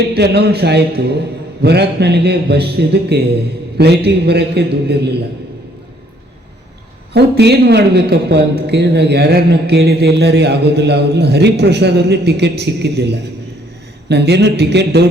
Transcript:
Ticket announce ಆಯಿತು. ಬರೋಕ್ಕೆ ನನಗೆ ಬಸ್ ಇದಕ್ಕೆ ಫ್ಲೈಟಿಗೆ ಬರೋಕ್ಕೆ ದುಡ್ಡಿರಲಿಲ್ಲ. ಅವತ್ತು ಏನು ಮಾಡಬೇಕಪ್ಪ ಅಂತ ಕೇಳಿದಾಗ ಯಾರ್ಯಾರನ್ನ ಕೇಳಿದೆ, ಎಲ್ಲರಿಗೆ ಆಗೋದಿಲ್ಲ ಆಗೋದಿಲ್ಲ. ಹರಿಪ್ರಸಾದ್ ಅವ್ರಿಗೆ ಟಿಕೆಟ್ ಸಿಕ್ಕಿದ್ದಿಲ್ಲ. ನಂದೇನೋ ticket doubt.